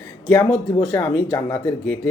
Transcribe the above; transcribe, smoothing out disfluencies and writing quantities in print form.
কিয়ামত দিবসে আমি জান্নাতের গেটে।